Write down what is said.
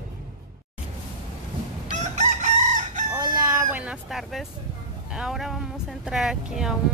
Hola, buenas tardes. Ahora vamos a entrar aquí a un